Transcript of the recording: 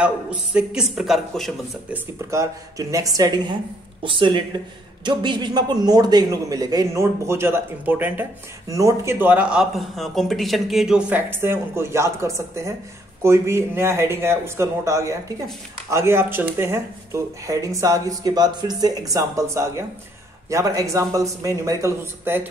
उससे किस प्रकार के क्वेश्चन बन सकते हैं। इसकी प्रकार जो नेक्स्ट हेडिंग है उससे रिलेटेड जो बीच बीच में आपको नोट देखने को मिलेगा, ये नोट बहुत ज्यादा इंपॉर्टेंट है। नोट के द्वारा आप कंपटीशन के जो फैक्ट्स हैं उनको याद कर सकते हैं। कोई भी नया हेडिंग आया उसका नोट आ गया, ठीक है। आगे आप चलते हैं तो हेडिंग्स आ गई, उसके बाद फिर से एग्जाम्पल्स आ गया। यहाँ पर एग्जाम्पल्स में न्यूमेरिकल हो सकता है,